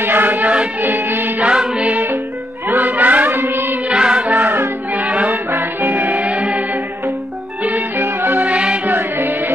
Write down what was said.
ရောင်ရောချစ်စီကြောင်းလေ တို့သားသမီးများက နှလုံးပါလေ ပြုစုရဲ့တို့လေ။